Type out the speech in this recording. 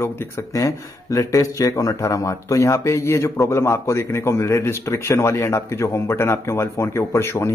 लोग देख सकते हैं latest check on 18 मार्च। तो यहाँ पे ये जो प्रॉब्लम आपको देखने को मिल रही है रिस्ट्रिक्शन वाली एंड आपके जो होम बटन आपके मोबाइल फोन के ऊपर शो नहीं।